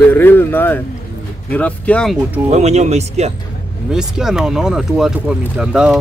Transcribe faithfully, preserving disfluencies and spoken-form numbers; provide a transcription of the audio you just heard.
Beryl naye ni rafiki yangu tu. Wewe mwenyewe umeisikia? Nimesikia na unaona tu watu kwa mitandao.